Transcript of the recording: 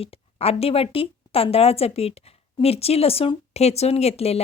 अर्धी वाटी तांदळाचं पीठ, मिरची लसूण ठेचून घेतलेलं.